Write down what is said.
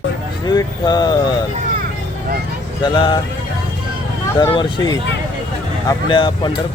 श्री विठ्ठल. चला, दरवर्षी आपल्या पंढरपूर.